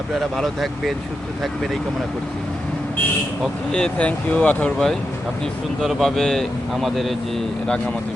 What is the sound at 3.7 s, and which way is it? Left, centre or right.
Speech, centre.